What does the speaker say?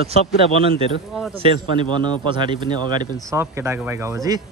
सब कुरा बनाउनु तेरो, सेल्फ पनि बनाऊ, पछाडि पनि अगाडि पनि सब केटाको बाइक अब चाहिँ।